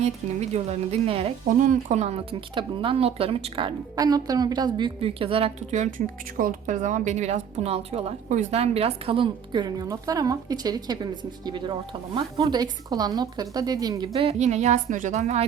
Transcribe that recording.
Yetkin'in videolarını dinleyerek onun konu anlatım kitabından notlarımı çıkardım. Ben notlarımı biraz büyük büyük yazarak tutuyorum çünkü küçük oldukları zaman beni biraz bunaltıyorlar. O yüzden biraz kalın görünüyor notlar ama içerik hepimizinki gibidir ortalama. Burada eksik olan notları da dediğim gibi yine Yasin Hoca'dan ve